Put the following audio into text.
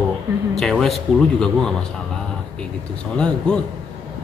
Cewek 10 juga gue nggak masalah kayak gitu. Soalnya gue